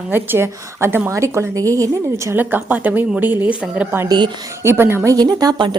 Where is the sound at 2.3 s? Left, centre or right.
Right.